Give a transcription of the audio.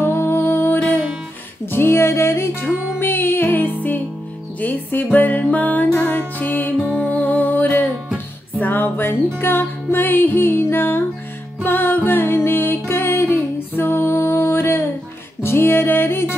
जियरर झूमे ऐसे जैसे बलमा नाचे मोर। सावन का महीना पवन करे शोर, जियरर।